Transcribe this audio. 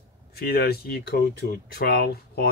Theta is equal to 12.